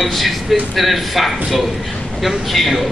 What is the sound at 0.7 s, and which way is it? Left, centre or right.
A man's voice, centre.